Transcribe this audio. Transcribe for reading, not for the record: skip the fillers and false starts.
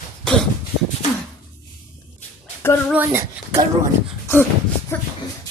Gotta run, gotta run.